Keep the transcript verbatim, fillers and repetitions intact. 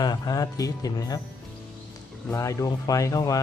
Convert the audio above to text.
พระอาทิตย์เห็นไหมครับ ลายดวงไฟเข้ามา